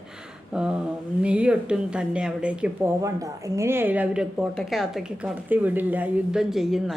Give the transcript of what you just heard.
നീയൊട്ടും തന്നെ അവിടേക്ക് പോവണ്ട, എങ്ങനെയായാലും അവർ കോട്ടയ്ക്കകത്തേക്ക് കടത്തി വിടില്ല, യുദ്ധം ചെയ്യുന്ന.